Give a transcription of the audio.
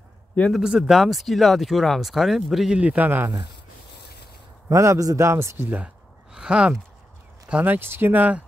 Endi bizni damskiylarni ko'ramiz. Qarang, 1 yillik tanani. Mana bizni damskiylar. Ham tana kichkina.